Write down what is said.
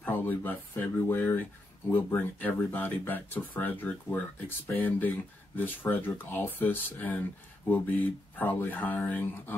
Probably by February, we'll bring everybody back to Frederick. We're expanding this Frederick office, and we'll be probably hiring